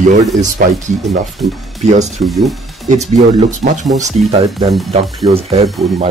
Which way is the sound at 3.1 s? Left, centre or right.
Right.